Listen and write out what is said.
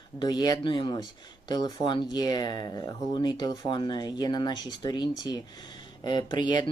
Доєднуємось. Телефон є, головний телефон є на нашій сторінці. Приєднуємось.